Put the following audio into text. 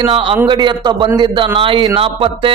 ಅಂಗಡಿಯತ್ತ ಬಂದಿದ್ದ ನಾಯಿ ನಾಪತ್ತೆ.